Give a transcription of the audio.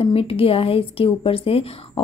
मिट गया है इसके ऊपर से।